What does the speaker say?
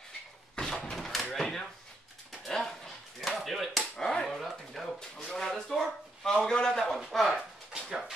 Are you ready now? Yeah. Yeah. Let's do it. All right. Load up and go. Are we going out this door? Oh, we're going out that one. All right. Let's go.